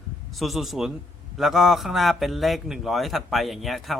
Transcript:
000 แล้วก็ข้างหน้าเป็นเลข 100 ถัดไปอย่างเงี้ยทาง